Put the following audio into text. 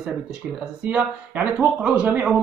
بالتشكيلة الأساسية. يعني توقعوا جميعهم.